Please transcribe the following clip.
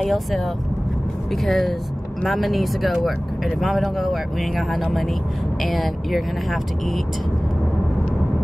Yourself, because mama needs to go work. And if mama don't go work, we ain't gonna have no money, and you're gonna have to eat.